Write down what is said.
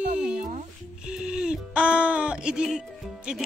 Aa, İdil.